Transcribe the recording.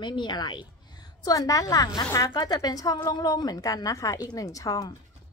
ไม่มีอะไร ส่วนด้านหลังนะคะ ก็จะเป็นช่องโล่งๆเหมือนกันนะคะ อีกหนึ่งช่อง